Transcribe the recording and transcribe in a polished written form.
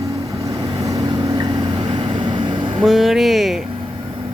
มือนี่